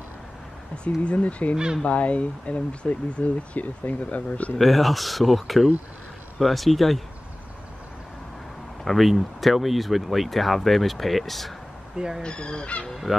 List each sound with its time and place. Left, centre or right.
0.8 s speech: left
4.6 s speech: centre
8.8 s speech: centre
12.2 s speech: left